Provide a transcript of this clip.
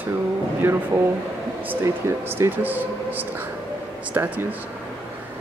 Two beautiful statues.